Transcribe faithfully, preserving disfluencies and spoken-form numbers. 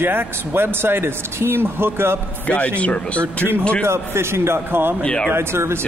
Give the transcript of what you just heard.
Jack's website is Team Hookup Fishing Guide Service. Or team hookup fishing dot com, and yeah, the guide service.